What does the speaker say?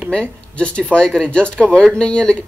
में जस्टिफाई करें। जस्ट का वर्ड नहीं है, लेकिन।